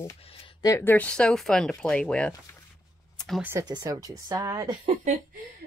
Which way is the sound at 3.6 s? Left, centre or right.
Right.